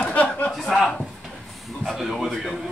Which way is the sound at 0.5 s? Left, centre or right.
Centre.